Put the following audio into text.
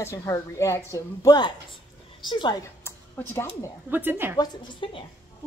Catching her reaction, but she's like, what you got in there? What's in there? What's in there?